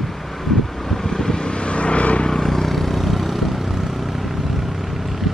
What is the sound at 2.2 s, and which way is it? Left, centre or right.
Vehicle, centre.